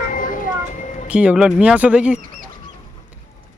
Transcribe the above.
কি ওগুলো নিয়ে আসো দেখি।